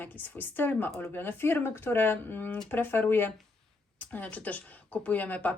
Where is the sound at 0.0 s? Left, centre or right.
Left.